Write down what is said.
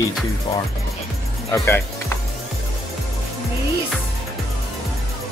Too far. Okay. Please.